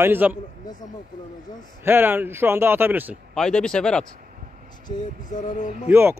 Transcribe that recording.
Aynı zaman Ne zaman kullanacağız? Her an şu anda atabilirsin. Ayda bir sefer at. Çiçeğe bir zararı olmaz mı? Yok.